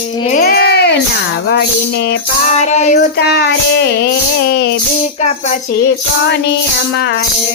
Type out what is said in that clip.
હે નાવડીને પાર ઉતારે, બીક પછી કોની અમારે?